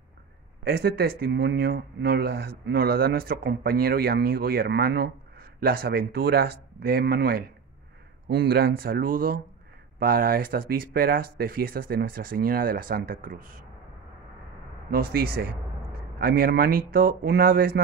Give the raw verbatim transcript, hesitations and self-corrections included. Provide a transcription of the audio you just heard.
Este testimonio nos la, nos lo da nuestro compañero y amigo y hermano, Las Aventuras de Manuel. Un gran saludo para estas vísperas de fiestas de Nuestra Señora de la Santa Cruz. Nos dice: a mi hermanito una vez